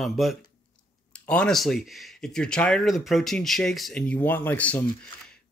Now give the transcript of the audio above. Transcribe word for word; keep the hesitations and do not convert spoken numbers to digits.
But honestly, if you're tired of the protein shakes and you want like some